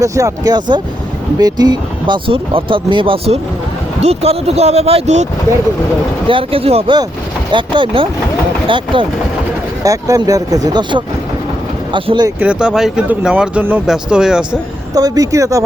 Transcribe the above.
বেশি আটকে আছে বেটি বাছুর, অর্থাৎ মেয়ে বাছুর। দুধ কতটুকু হবে ভাই? দুধ 1.5 কেজি হবে। এক টাইম না? এক টাইম, এক টাইম 1.5 কেজি। দর্শক, আসলে ক্রেতা ভাই কিন্তু নেওয়ার জন্য ব্যস্ত হয়ে আছে, তবে বিক্রেতা।